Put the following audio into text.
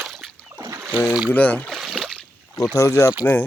তো এগুলা কোথাও যে আপনি।